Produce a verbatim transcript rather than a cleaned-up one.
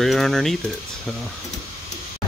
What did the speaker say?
Right underneath it. So.